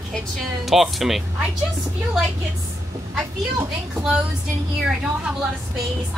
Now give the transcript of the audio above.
Kitchens. Talk to me. I just feel like I feel enclosed in here. I don't have a lot of space.